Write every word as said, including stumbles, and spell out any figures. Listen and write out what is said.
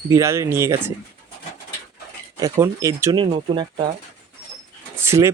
বিড়ালে নিয়ে গেছে। এখন এর জন্যে নতুন একটা স্লেভ।